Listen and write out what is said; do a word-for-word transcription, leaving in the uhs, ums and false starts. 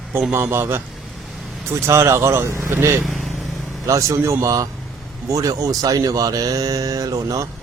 ပုံမှန်ပါပဲ။ထူးခြားတာကတော့ဒီနေ့လားရှိုးမြို့မှာမိုးတွေအုံ့ဆိုင်းနေပါတယ်လို့နော်။